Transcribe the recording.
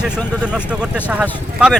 সৌন্দর্য নষ্ট করতে সাহস পাবে।